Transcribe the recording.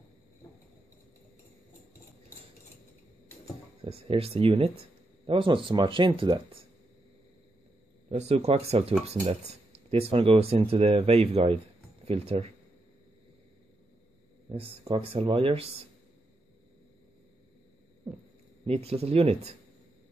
Says here's the unit. There was not so much into that. There's two coaxial tubes in that. This one goes into the waveguide filter. Yes, coaxial wires. Neat little unit.